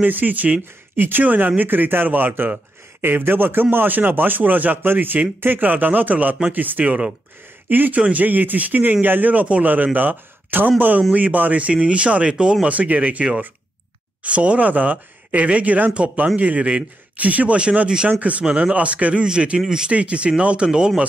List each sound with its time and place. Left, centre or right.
0.0 s speech: right
0.9 s speech: right; by 21.0 s centre